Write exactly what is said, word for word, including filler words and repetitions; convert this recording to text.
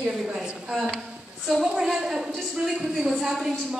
You, everybody. Um, so what we're having, uh, just really quickly, what's happening tomorrow.